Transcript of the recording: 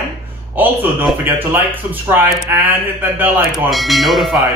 Also, don't forget to like, subscribe, and hit that bell icon to be notified.